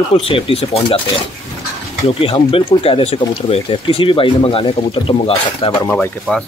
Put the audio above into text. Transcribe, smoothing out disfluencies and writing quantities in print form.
बिल्कुल सेफ्टी से पहुंच जाते हैं, क्योंकि हम बिल्कुल कायदे से कबूतर भेजते हैं। किसी भी भाई ने मंगाने कबूतर तो मंगा सकता है वर्मा भाई के पास।